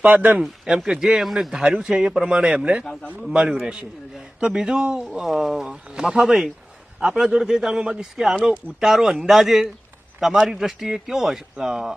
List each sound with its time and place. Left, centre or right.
0.2 s speech: right
0.8 s speech: centre
2.8 s a man's voice: centre
3.5 s a man's voice: centre